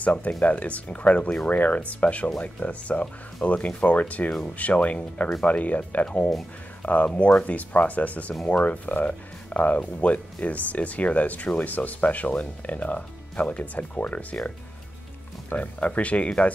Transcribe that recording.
Something that is incredibly rare and special like this. So we're looking forward to showing everybody at home more of these processes and more of what is here that is truly so special in Pelican's headquarters here. Okay. But I appreciate you guys.